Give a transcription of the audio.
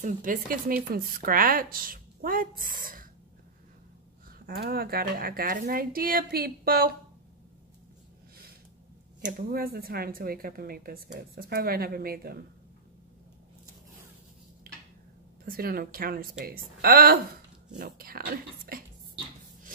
Some biscuits made from scratch? What? Oh, I got it. I got an idea, people. Yeah, but who has the time to wake up and make biscuits? That's probably why I never made them. Plus, we don't have counter space. Oh, no counter space.